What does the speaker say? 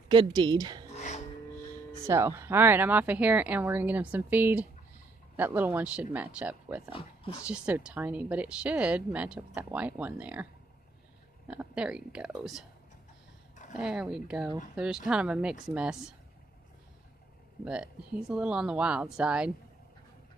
Good deed. So, all right, I'm off of here and we're gonna get him some feed. That little one should match up with him. He's just so tiny, but it should match up with that white one there. Oh, there he goes. There we go. There's kind of a mixed mess, but he's a little on the wild side.